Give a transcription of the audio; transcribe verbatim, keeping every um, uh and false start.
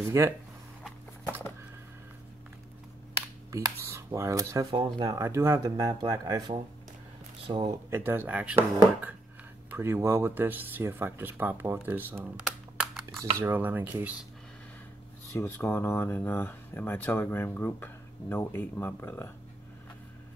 We get Beats wireless headphones. Now I do have the matte black iPhone, so it does actually work pretty well with this. See if I can just pop off this um this is ZeroLemon case. See what's going on in uh in my Telegram group. No eight, my brother.